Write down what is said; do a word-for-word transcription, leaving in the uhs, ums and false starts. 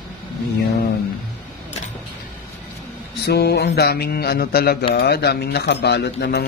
Ayan. So, ang daming ano talaga, daming nakabalot na mga